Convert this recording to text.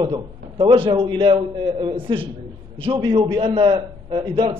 توجهوا إلى السجن، جوبهوا بأن إدارة.